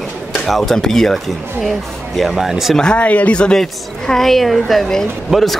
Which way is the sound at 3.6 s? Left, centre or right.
Centre.